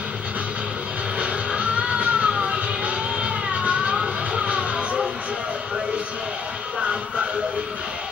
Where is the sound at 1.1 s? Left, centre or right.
Right.